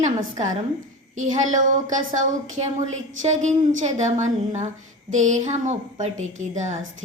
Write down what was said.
నమస్కారం. ఇహలోక సౌఖ్యములిచ్చగించెదమన్న దేహమొప్పటికి.